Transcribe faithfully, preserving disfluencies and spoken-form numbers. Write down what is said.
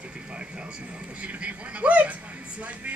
Fifty-five thousand dollars. What?